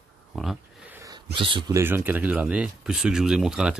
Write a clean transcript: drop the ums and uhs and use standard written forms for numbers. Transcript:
Voilà. Donc ça, c'est tous les jeunes canaris de l'année, plus ceux que je vous ai montré à l'intérieur.